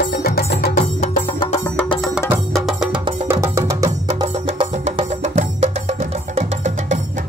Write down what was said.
(no speech)